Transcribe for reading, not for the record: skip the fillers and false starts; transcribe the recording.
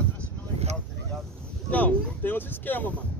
Patrocínio legal, tá ligado? Então, tem uns esquemas, mano.